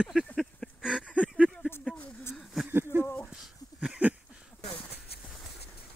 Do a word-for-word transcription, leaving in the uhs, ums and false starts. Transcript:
Капец, он долго дегустировал.